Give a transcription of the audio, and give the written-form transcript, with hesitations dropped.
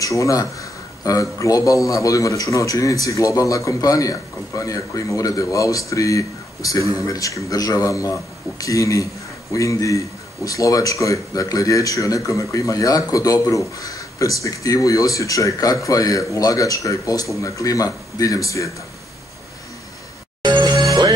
Računa globalna, vodimo računa o činjenici globalna kompanija, kompanija koja ima urede u Austriji, u Sjedinjenim Američkim Državama, u Kini, u Indiji, u Slovačkoj. Dakle, riječ je o nekome koji ima jako dobru perspektivu i osjećaj kakva je ulagačka i poslovna klima diljem svijeta.